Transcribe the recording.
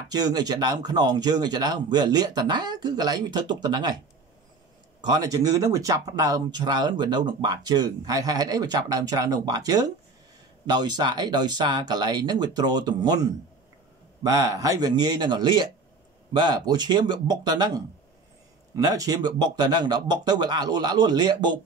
ជើងអីជាដើម ខ្នងជើងអីជាដើម វាលាកតាណា គឺកន្លែងវាធ្វើទុកទៅហ្នឹងហើយ។ គ្រាន់តែជំងឺហ្នឹងវាចាប់ផ្ដើមច្រើនវានៅក្នុងបាតជើងហើយ។ ហេតុអីវាចាប់ផ្ដើមច្រើននៅបាតជើង? ដោយសារអី? ដោយសារកន្លែងហ្នឹងវាទ្រទម្ងន់ បាទ ហើយវាងាយនឹងលាក បាទ ព្រោះឈាមវាបុកទៅហ្នឹងណា ឈាមវាបុកទៅហ្នឹង ដល់បុកទៅវាអាលូលអាលូលាកបុក។